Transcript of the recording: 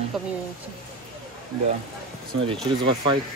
Комьюнити. Да. Смотри, через Wi-Fi.